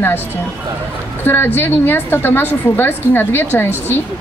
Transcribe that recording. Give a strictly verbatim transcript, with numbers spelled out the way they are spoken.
Która dzieli miasto Tomaszów Lubelski na dwie części.